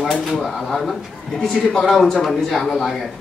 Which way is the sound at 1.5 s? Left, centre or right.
Centre.